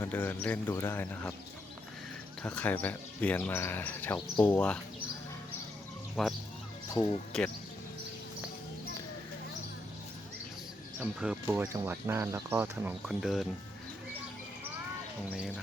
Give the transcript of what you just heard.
มาเดินเล่นดูได้นะครับ ถ้าใครแวะเวียนมาแถวปัว วัดภูเก็ต อำเภอปัวจังหวัดน่านแล้วก็ถนนคนเดิน ตรงนี้นะ